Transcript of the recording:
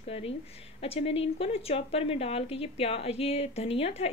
कर रही हूँ। अच्छा, मैंने इनको ना चॉपर में डाल के ये धनिया था।